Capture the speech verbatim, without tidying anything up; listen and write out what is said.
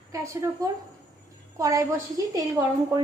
গ্যাসের ওপর কড়াই বসিয়েছি, তেল গরম করে।